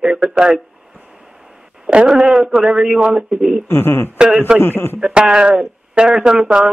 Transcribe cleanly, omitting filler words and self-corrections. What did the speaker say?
Besides, I don't know, it's whatever you want it to be. So it's like, there are some songs.